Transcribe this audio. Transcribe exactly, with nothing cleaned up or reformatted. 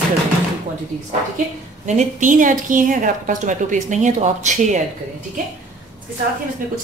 कर दें इसकी क्वान्टिटीज़ को, ठीक है। मैंने तीन ऐड किए हैं, अगर आपके पास टोमेटो पेस्ट नहीं है तो आप छः ऐड करें, ठीक है। इसके साथ ही हम इसमें कुछ।